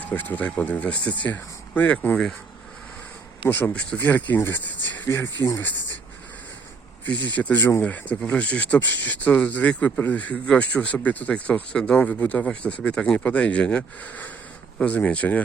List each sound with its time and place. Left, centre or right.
0.0 s speech: left
3.5 s speech: centre
7.0 s speech: centre